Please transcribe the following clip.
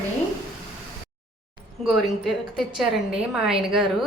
గోరింక తెచ్చారండి మా ఆయన గారు.